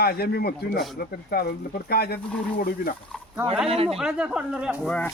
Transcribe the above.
काजा मी म्हणतोय नसलं तरी चालेल, पण काजाची दोरी ओढू बी नका. मोकळ्याचा सोडणार.